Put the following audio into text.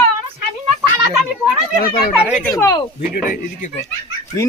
আমার স্বামী না পালাতে আমি বড় বিপদে ফেলেছি গো। ভিডিওটা এদিকে কর।